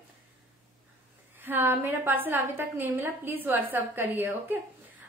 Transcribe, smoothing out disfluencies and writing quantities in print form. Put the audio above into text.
हाँ, मेरा पार्सल अभी तक नहीं मिला, प्लीज व्हाट्सअप करिए, ओके।